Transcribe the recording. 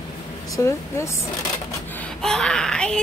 So this I